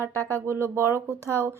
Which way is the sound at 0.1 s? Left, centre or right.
Left.